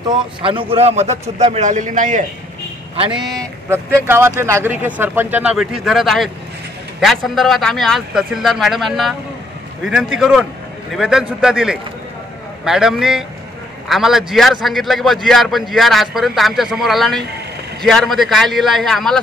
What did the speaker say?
तो सानुग्रह मदतसुद्धा मिळालेली नाही आहे आणि प्रत्येक गावातले नागरिक हे सरपंचांना वेठीस धरत आहेत. त्या संदर्भात आम्ही आज तहसीलदार मॅडम यांना विनंती करून निवेदनसुद्धा दिले. मॅडमनी आम्हाला GR सांगितलं की बा GR, पण GR आजपर्यंत आमच्यासमोर आला नाही. GRमध्ये काय लिहिलं आहे हे आम्हाला.